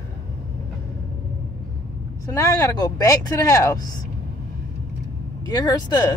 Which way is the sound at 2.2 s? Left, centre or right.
Centre.